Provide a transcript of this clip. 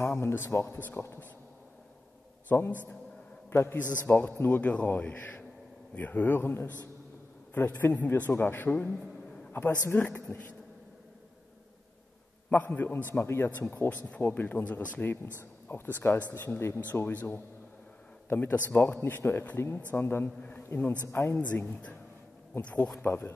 Samen des Wortes Gottes. Sonst bleibt dieses Wort nur Geräusch. Wir hören es, vielleicht finden wir es sogar schön, aber es wirkt nicht. Machen wir uns Maria zum großen Vorbild unseres Lebens, auch des geistlichen Lebens sowieso, damit das Wort nicht nur erklingt, sondern in uns einsinkt und fruchtbar wird.